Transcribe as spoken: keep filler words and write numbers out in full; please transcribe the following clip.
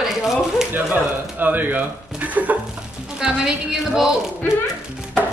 Yeah, but, oh, there you go. Okay, am I making it in the bowl? Mm-hmm.